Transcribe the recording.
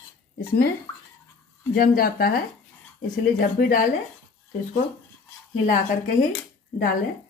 इसमें जम जाता है, इसलिए जब भी डालें तो इसको हिला करके ही डालें।